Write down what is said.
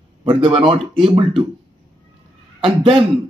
But they were not able to. And then